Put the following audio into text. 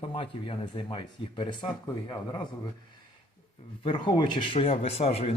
Томатів, я не займаюся їх пересадкою, я одразу, враховуючи, що я висаджую.